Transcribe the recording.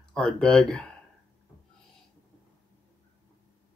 Ardbeg.